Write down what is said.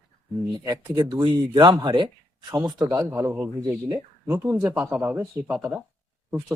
1 থেকে 2 গ্রাম হারে সমস্ত গাছ ভালোভাবে ভিজিয়ে দিলে নতুন যে পাতাটা হবে সেই পাতাটা সুস্থ।